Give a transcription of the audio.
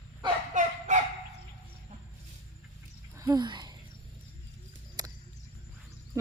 เฮ้ย